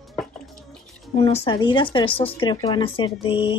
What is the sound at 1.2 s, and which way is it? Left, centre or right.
Speech, centre.